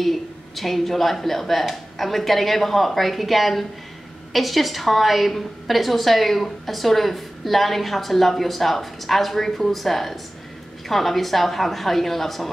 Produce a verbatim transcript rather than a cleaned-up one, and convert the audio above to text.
Change your life a little bit. And with getting over heartbreak, again, it's just time, but it's also a sort of learning how to love yourself, because as RuPaul says, if you can't love yourself, how the hell are you gonna love someone?